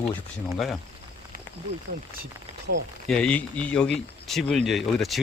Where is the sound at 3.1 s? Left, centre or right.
Centre.